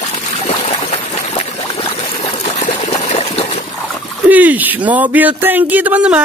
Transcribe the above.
Ih, mobil tangki teman-teman.